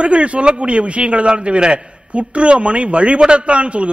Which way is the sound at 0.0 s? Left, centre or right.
Right.